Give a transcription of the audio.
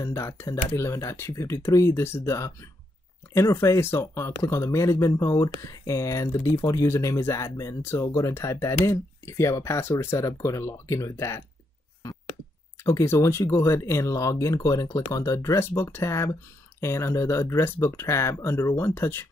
10.10.11.253. This is the interface. So click on the management mode, and the default username is admin. So go ahead and type that in. If you have a password set up, go ahead and log in with that. Okay, so once you go ahead and log in, go ahead and click on the address book tab, and under the address book tab, under one touch